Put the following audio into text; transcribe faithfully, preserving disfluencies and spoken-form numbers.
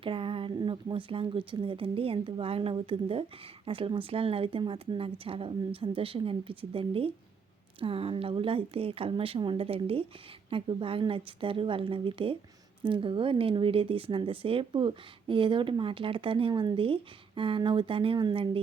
ఇక్కడ ఒక ముసలామె కూర్చుంది కదండి, ఎంత బాగా నవ్వుతుందో. అసలు ముసలాళ్ళు నవ్వితే మాత్రం నాకు చాలా సంతోషంగా అనిపించిద్దండి. నవ్వులో అయితే కల్మషం ఉండదండి. నాకు బాగా నచ్చుతారు వాళ్ళు నవ్వితే. ఇంకో నేను వీడియో తీసినంతసేపు ఏదో ఒకటి మాట్లాడుతూనే ఉంది, నవ్వుతూనే ఉందండి.